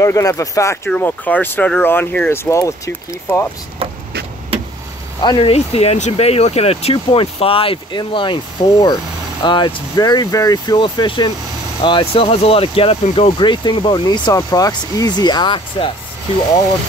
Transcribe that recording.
We're going to have a factory remote car starter on here as well with two key fobs. Underneath the engine bay, you're looking at a 2.5 inline 4. It's very, very fuel efficient. It still has a lot of get up and go. Great thing about Nissan products, easy access to all of